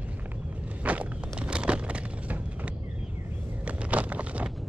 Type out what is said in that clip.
(no speech)